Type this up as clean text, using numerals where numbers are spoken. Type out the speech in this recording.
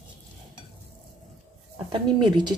आता मी मिरीची.